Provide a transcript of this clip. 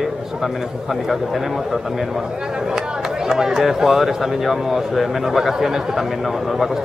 Eso también es un hándicap que tenemos, pero también, bueno, la mayoría de jugadores también llevamos menos vacaciones, que también nos va a costar.